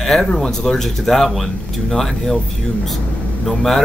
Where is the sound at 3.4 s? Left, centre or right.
Centre.